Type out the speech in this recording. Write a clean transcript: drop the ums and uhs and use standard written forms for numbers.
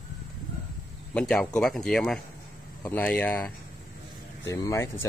Mến chào cô bác anh chị em ha. Hôm nay tiệm máy Thanh Sơn.